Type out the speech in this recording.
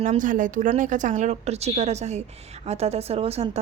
झाला आहे, तुला नाही का चांगल्या डॉक्टरची गरज आहे. आता त्या सर्व संताप.